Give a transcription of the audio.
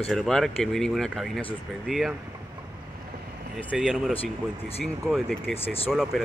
Observar que no hay ninguna cabina suspendida. En este día número 55, desde que cesó la operación.